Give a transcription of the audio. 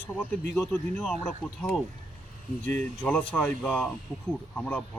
সভাতে বিগত দিনেও আমরা কোথাও যে জলাশয় বা পুকুর আমরা।